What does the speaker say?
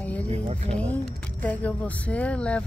Aí ele vem, pega você, leva.